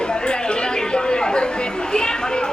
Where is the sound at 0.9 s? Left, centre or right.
Left.